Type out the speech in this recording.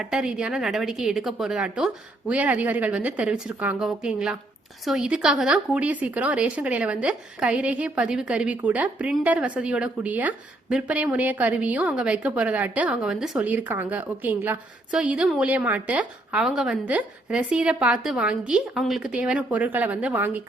சட்ட ரீதியான நடவடிக்கை எடுக்க போறதாட்டும் உயர் அதிகாரிகள் வந்து தெரிவிச்சிருக்காங்க. ஓகேங்களா? ஸோ இதுக்காக தான் கூடிய சீக்கிரம் ரேஷன் கடையில் வந்து கைரேகை பதிவு கருவி கூட பிரிண்டர் வசதியோட கூடிய விற்பனை முனைய கருவியும் அவங்க வைக்க போறதாட்டு அவங்க வந்து சொல்லியிருக்காங்க. ஓகேங்களா? ஸோ இது மூலியமாட்டு அவங்க வந்து ரசீதை பார்த்து வாங்கி அவங்களுக்கு தேவையான பொருட்களை வந்து வாங்கி.